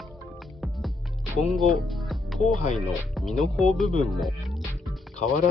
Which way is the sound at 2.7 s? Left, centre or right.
Centre.